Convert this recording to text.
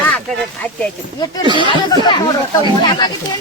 ಆ ಕಡೆ ಹತ್ತಿ ಹಾಕಿ.